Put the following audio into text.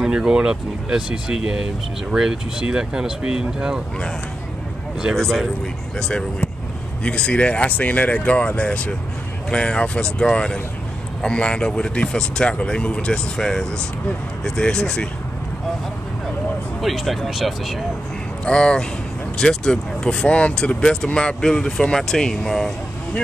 When you're going up in SEC games, is it rare that you see that kind of speed and talent? Nah. Is everybody? That's every week. That's every week. You can see that. I seen that at guard last year, playing offensive guard, and I'm lined up with a defensive tackle. They moving just as fast. It's the SEC. What do you expect from yourself this year? Just to perform to the best of my ability for my team.